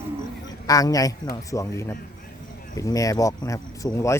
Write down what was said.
อ่างใหญ่เนาะสวงดีนะครับ เป็นแม่บอกนะครับ สูงร้อย